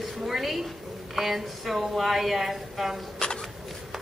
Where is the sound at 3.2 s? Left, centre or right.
Left.